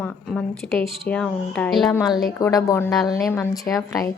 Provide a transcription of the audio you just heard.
మంచి టేస్టీగా ఉంటాయి. ఇలా మళ్ళీ కూడా బొండాలని మంచిగా ఫ్రై.